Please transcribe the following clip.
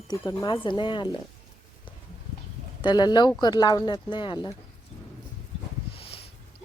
पण माझं नाही आलं, त्याला लवकर लावण्यात नाही आलं.